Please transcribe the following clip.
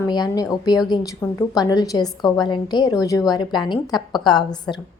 సమయాన్ని ఉపయోగించుకుంటూ పనులు చేసుకోవాలంటే రోజువారీ ప్లానింగ్ తప్పక అవసరం.